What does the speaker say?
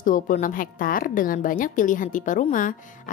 26 hektar dengan banyak pilihan tipe rumah.